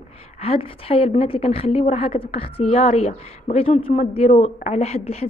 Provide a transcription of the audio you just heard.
هاد الفتحة يا البنات اللي كنخليو راها كتبقى اختيارية، بغيتو نتوما ديروا على حد الحزام.